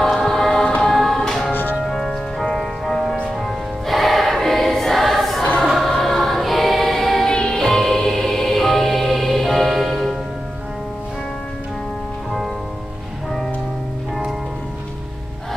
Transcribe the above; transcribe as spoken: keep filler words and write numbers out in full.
There is a song in me.